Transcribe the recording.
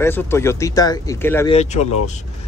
Su Toyotita y qué le había hecho los